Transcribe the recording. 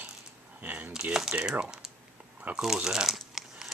And get Daryl. How cool is that?